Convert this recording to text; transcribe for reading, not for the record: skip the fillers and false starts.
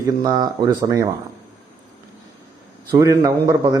ഒരു സമയമാണ്. സൂര്യൻ നവംബർ